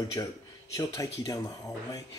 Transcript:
Joke. She'll take you down the hallway.